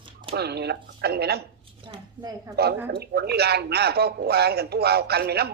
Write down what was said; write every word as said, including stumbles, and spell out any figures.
อืมนี่ละกันไปนำ ค่ะ ได้ค่ะ ตอน ปูค่ะ มีผลมีลางนะเพราะผู้วางกันผู้เอากันไปนำ